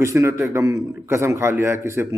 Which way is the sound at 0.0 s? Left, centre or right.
Right.